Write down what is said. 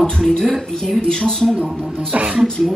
Tous les deux, il y a eu des chansons dans ce film qui m'ont